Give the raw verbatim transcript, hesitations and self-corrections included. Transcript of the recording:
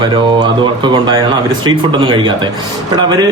അതൊക്കെ കൊണ്ടായാണ് അവർ സ്ട്രീറ്റ് ഫുഡൊന്നും കഴിക്കാത്തത്. But our.